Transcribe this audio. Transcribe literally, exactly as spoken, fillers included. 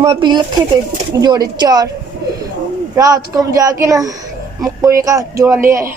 अभी रखे थे जोड़े चार, रात को हम जाके ना मकोई का जोड़ा ले आए।